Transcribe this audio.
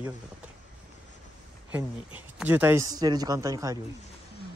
いよ、よかったら。変に渋滞してる時間帯に帰るより。